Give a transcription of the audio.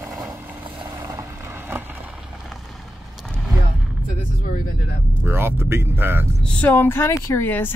Yeah, so this is where we've ended up. We're off the beaten path. So I'm kind of curious,